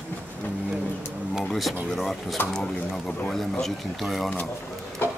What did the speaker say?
Mogli smo, verovatno smo mogli mnogo bolje, međutim to je ono.